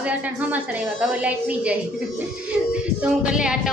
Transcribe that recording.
હવે અટાણ હમાસર આવ્યા કે હવે લાઇટ નહીં જાય, તો હું કરી લે આટા.